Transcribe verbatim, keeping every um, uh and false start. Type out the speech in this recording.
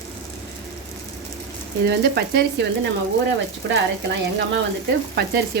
இது வந்து பச்சரிசி வந்து நம்ம ஊற வச்சு கூட அரைக்கலாம். எங்கள் அம்மா வந்துட்டு பச்சரிசி.